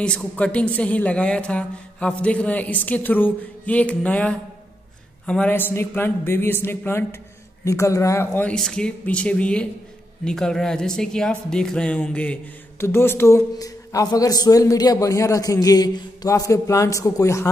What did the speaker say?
इसको कटिंग से ही लगाया था। आप देख रहे हैं इसके थ्रू ये एक नया हमारा snake plant, baby snake plant निकल रहा है और इसके पीछे भी ये निकल रहा है, जैसे कि आप देख रहे होंगे। तो दोस्तों, आप अगर सोइल मीडिया बढ़िया रखेंगे तो आपके प्लांट्स को कोई।